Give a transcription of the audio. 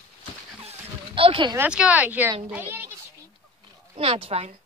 Okay, let's go out here and do it. No, it's fine.